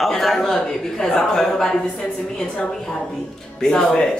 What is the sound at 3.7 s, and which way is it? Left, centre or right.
Speech, centre.